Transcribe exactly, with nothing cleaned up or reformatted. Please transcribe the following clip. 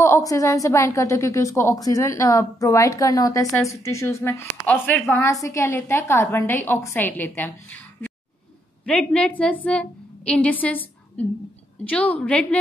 Oxygen से bind करता है क्योंकि उसको ऑक्सीजन प्रोवाइड करना होता है सेल्स टिश्यूज में, और फिर वहां से क्या लेता है, कार्बन डाइऑक्साइड लेता है। Red blood cells indices, जो रेड ब्लड।